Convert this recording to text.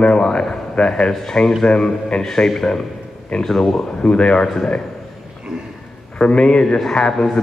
Their life that has changed them and shaped them into who they are today. For me, it just happens to